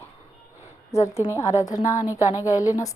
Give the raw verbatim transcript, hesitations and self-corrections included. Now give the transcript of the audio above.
जर तिने आराधना आणि गाणे गायले नसते.